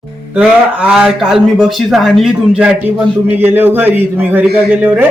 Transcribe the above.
तर काल मी बक्षीस आणली तुमच्यासाठी, पण तुम्ही गेले हो घरी. तुम्ही घरी का गेले हो रे?